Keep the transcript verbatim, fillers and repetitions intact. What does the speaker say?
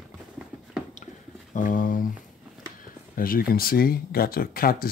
Um, as you can see, got the cactus.